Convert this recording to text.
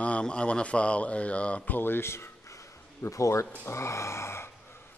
I want to file a police report.